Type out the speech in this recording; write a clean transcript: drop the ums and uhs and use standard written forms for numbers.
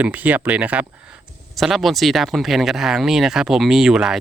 ขึ้นเพียบเลยนะครับ สำหรับบอนสีดาบขุนแผนกระถางนี่นะครับผมมีอยู่หลาย